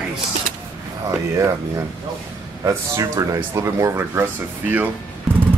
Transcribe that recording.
Nice. Oh yeah, man. That's super nice. A little bit more of an aggressive feel.